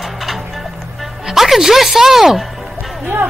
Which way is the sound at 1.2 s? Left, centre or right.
Centre.